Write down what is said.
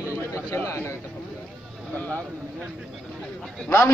Nam.